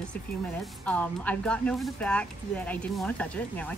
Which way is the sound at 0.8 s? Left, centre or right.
Centre.